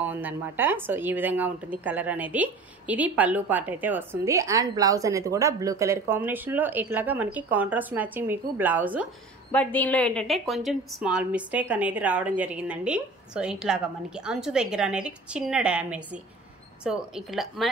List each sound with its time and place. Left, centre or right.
0.0 s speech: centre
9.5 s a woman's voice: centre